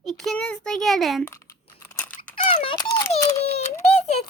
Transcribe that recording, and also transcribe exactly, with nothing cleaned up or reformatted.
İkiniz de gelin. Ama bilirim, bizi.